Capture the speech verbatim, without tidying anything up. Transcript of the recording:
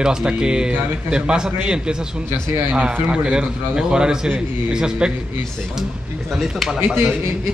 Pero hasta que te pasa a ti empiezas un, ya sea en el a, a querer mejorar ese, ese aspecto. Es, Sí. ¿Está listo para la este, patadita?